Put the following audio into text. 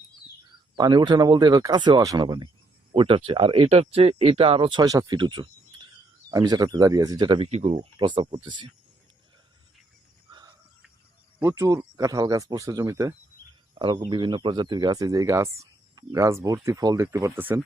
পানি ওঠে না বলতে এটার কাছেও আসে না পানি ওইটার চেয়ে। আর এটার চেয়ে এটা আরো 6-7 ফিট উঁচু। আমি যেটাতে দাঁড়িয়ে আছি, যেটা বিক্রি করবো প্রস্তাব করতেছি। প্রচুর কাঁঠাল গাছ পড়ছে জমিতে, আরো বিভিন্ন প্রজাতির গাছ। এই যে গাছ গাছ ভর্তি ফল দেখতে পারতেছেন।